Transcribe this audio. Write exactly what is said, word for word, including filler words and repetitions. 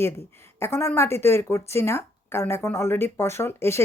দিই। এখন আর মাটি তৈরি করছি না, কারণ এখন অলরেডি ফসল এসে।